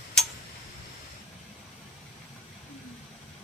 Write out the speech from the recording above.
(no speech)